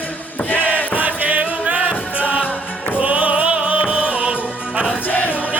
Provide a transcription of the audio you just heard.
예, 하재훈 남자. 오, 하재훈.